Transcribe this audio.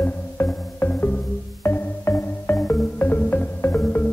(no speech)